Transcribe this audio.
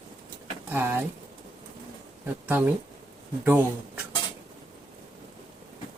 I, iyot ami don't.